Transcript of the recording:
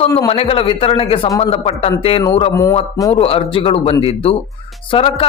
ಒಂದು ಮನೆಗಳ ವಿತರಣೆಗೆ ಸಂಬಂಧಪಟ್ಟಂತೆ 133 ಅರ್ಜಿಗಳು ಬಂದಿದ್ದು, ಸರ್ಕಾರ.